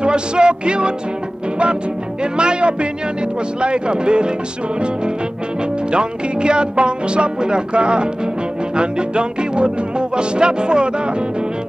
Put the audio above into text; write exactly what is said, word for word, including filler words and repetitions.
Was so cute, but in my opinion it was like a bathing suit. Donkey cat bounce up with a car, and the donkey wouldn't move a step further.